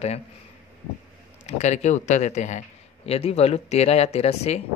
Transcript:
करके उत्तर देते हैं। यदि वैल्यू 13 या 13 से।